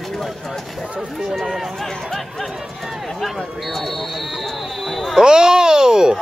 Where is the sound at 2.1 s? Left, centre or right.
Centre.